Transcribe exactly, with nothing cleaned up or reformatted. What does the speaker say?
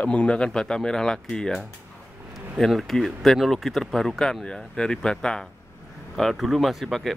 Menggunakan bata merah lagi ya. Energi teknologi terbarukan ya dari bata. Kalau dulu masih pakai.